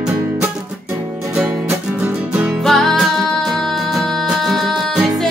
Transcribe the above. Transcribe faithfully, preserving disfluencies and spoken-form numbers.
Vai.